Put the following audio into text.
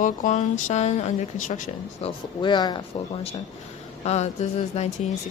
Guangshan under construction. So we are at Fo Guangshan. This is 1960.